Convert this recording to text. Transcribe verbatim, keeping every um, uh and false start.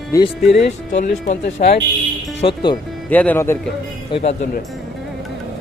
বিশ, তিরিশ, চল্লিশ, পঞ্চাশ, ষাট, সত্তর দিয়ে দেন ওদেরকে, ওই পাঁচজন রে।